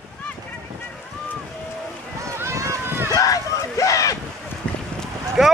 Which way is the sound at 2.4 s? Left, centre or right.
Right.